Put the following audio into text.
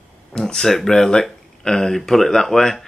That's it really. You put it that way.